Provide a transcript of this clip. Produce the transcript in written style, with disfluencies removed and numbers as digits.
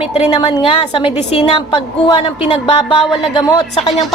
Rin naman nga sa medisina ang pagkuha ng pinagbabawal na gamot sa kanyang